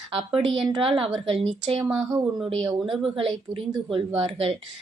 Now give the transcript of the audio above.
அப்படியென்றால் அவர்கள் நிச்சயமாக உன்னுடைய உணர்வுகளை புரிந்து கொள்வார்கள்.